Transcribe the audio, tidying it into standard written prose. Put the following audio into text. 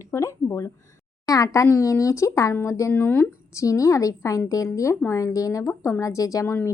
করে বলো। আটা নিয়ে নিয়েছি, তার মধ্যে নুন, চিনি আর রিফাইন তেল দিয়ে ময়ান দিয়ে নেব। তোমরা যে যেমন।